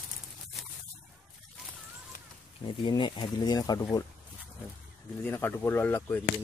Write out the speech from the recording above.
මේ තියෙන්නේ හැදිලා තියෙන කටුපොල්. හැදිලා තියෙන කටුපොල් වල්ලක් ඔය තියෙන්නේ.